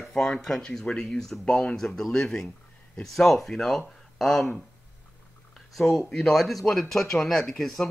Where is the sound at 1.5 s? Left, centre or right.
Centre.